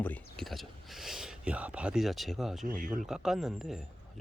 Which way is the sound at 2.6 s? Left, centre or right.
Right.